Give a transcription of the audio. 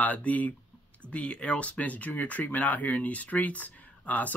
the Errol Spence Jr. treatment out here in these streets. So